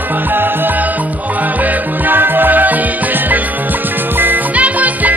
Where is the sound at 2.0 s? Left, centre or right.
Right.